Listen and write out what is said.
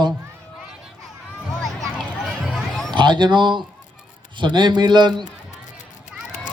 આજનો સ્નેહ મિલન.